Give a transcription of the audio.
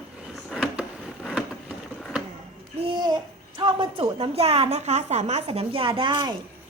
มีช่องบรรจุน้ำยานะคะ สามารถใส่น้ำยาได้